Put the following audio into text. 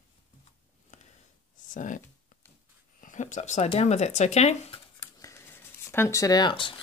So, oops, upside down, but that's okay. Punch it out.